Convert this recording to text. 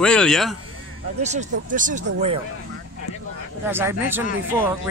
Whale, yeah? This is the whale. But as I mentioned before, we